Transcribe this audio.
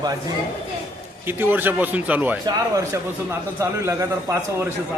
भाजी. किती वर्षापासून चालू आहे? 4 वर्षापासून आता चालू आहे, लगातार 5 वर्ष.